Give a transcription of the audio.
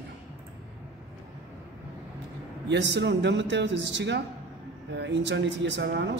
Yes ስለው እንደምታዩት እዚች ጋር ኢንተርኔት እየሰራ ነው።